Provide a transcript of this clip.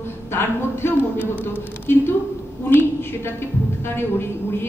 তার মধ্যেও মনে হতো, কিন্তু উনি সেটাকে ফুৎকারে উড়িয়ে।